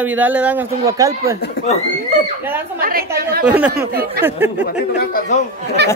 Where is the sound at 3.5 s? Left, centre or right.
Centre.